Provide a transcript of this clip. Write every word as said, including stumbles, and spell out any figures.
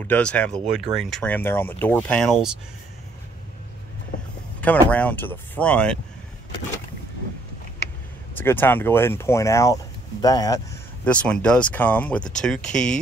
Does have the wood grain trim there on the door panels. Coming around to the front, it's a good time to go ahead and point out that this one does come with the two keys.